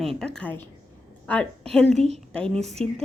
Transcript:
এটা খায়। আর হেলদি, তাই নিশ্চিন্তে।